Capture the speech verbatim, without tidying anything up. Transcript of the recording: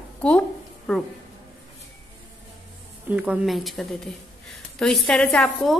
कूप रूप, इनको हम मैच कर देते हैं। तो इस तरह से आपको।